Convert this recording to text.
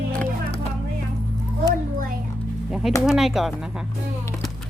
โคตรรวยอ่ะ เดี๋ยวให้ดูข้างในก่อนนะคะ แม่